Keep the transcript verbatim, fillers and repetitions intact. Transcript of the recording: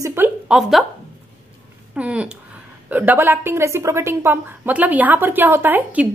Of the double acting reciprocating pump. मतलब यहां पर क्या होता है कि।